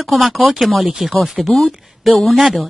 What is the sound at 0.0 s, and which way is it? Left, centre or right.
Speech, centre.